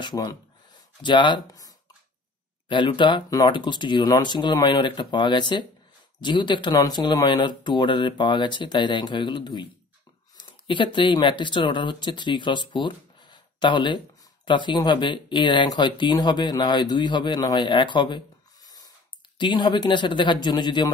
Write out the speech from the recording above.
1, যার ভ্যালুটা not equals to 0, non singular minor একটা পাওয়া গেছে। যেহেতু একটা non singular minor two অর্ডারে পাওয়া গেছে, তাই র্যাঙ্ক হয়ে গেল 2। এক্ষেত্রে এই ম্যাট্রিক্সটার অর্ডার হচ্ছে 3 ক্রস 4। তাহলে প্রাথমিকভাবে এই র্যাঙ্ক হয় 3 হবে, না হয় 2 হবে, না হয় 1 হবে। 3 হবে কিনা সেটা দেখার জন্য যদি আমরা